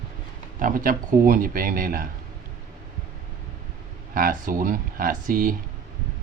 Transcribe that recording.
ถ้าไปจับคู่นี่เป็นยังไงล่ะ50 54